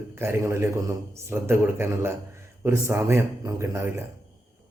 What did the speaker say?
കാര്യങ്ങളിലേക്കൊന്നും ശ്രദ്ധ കൊടുക്കാനുള്ള ഒരു സമയം നമുക്കുണ്ടാവില്ല.